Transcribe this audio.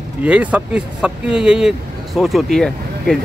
यही सबकी यही सोच होती है कि।